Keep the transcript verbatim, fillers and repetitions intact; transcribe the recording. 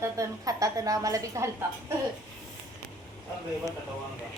खातात आणि आम्हाला बी घालतात. चाललंय बटाटा वांगा.